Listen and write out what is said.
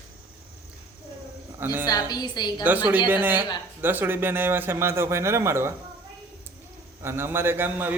અને દસોડી બેને આવ્યા છે માધવભાઈને રમાડવા. અને અમારે ગામમાં.